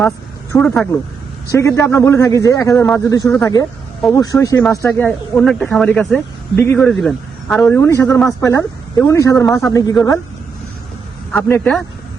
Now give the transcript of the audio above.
মাছ ছোটো থাকলো, সেক্ষেত্রে আপনার বলে থাকি যে 1000 মাছ যদি ছোটো থাকে অবশ্যই সেই মাছটাকে অন্য একটা খামারির কাছে বিক্রি করে দিবেন। আর ওই 19,000 মাছ পাইলেন, এই 19,000 মাছ আপনি কি করবেন, আপনি একটা